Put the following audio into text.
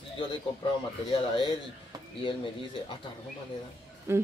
Yo le he comprado material a él y él me dice, hasta Roma le da.